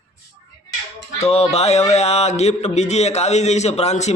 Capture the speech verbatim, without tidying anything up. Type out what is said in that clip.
તો ભાઈ, હવે આ ગિફ્ટ બીજી એક આવી ગઈ છે પ્રાંશી.